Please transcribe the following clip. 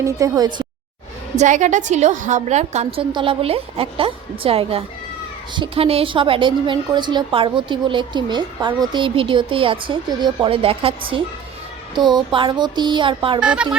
নিতে হয়েছে। জায়গাটা ছিল হাবড়ার কাঞ্চনতলা বলে একটা জায়গা। সেখানে সব অ্যারেঞ্জমেন্ট করেছিল পার্বতী বলে একটি মেয়ে। পার্বতী এই ভিডিওতেই আছে, যদিও পরে দেখাচ্ছি। তো পার্বতী আর পার্বতী।